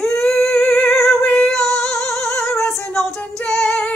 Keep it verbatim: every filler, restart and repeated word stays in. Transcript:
Here we are as in olden days.